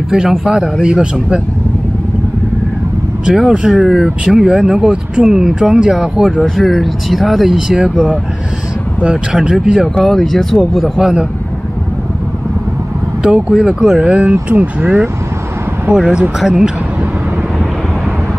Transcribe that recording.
非常发达的一个省份。只要是平原能够种庄稼或者是其他的一些个产值比较高的一些作物的话呢，都归了个人种植或者就开农场。